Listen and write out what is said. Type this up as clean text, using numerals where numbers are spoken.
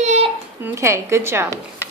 Okay, good job.